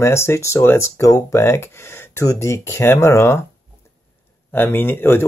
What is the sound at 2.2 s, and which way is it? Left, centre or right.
Speech, left.